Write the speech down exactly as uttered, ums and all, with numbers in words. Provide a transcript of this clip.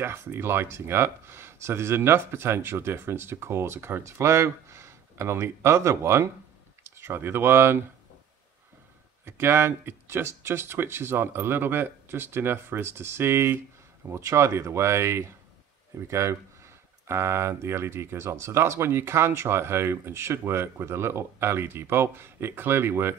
Definitely lighting up. So there's enough potential difference to cause a current to flow. And on the other one, let's try the other one. Again, it just, just twitches on a little bit, just enough for us to see. And we'll try the other way. Here we go. And the L E D goes on. So that's one you can try at home and should work with a little L E D bulb. It clearly works.